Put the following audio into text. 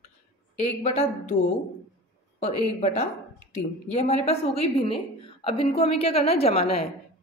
1/2 और 1/3, ये हमारे पास हो गई भिन्नें। अब इनको हमें क्या करना है, जमाना है।